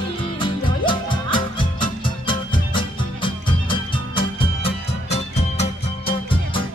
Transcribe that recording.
有一把。